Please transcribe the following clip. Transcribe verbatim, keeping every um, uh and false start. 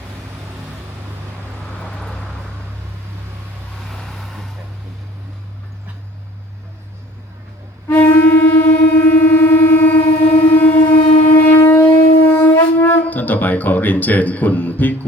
ท่านต่อไปขอเรียนเชิญคุณพิกุ